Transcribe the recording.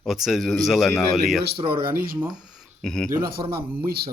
Оце зелена Inciden en олія. nuestro organismo de una forma muy